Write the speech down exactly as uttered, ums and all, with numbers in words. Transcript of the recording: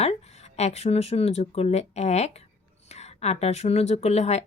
এক শূন্য শূন্য যোগ করলে এক, আট আর শূন্য যোগ করলে হয়।